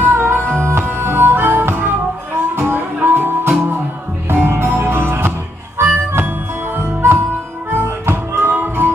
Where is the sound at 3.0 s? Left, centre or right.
Right.